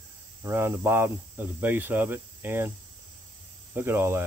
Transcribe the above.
Around the bottom of the base of it, and look at all that.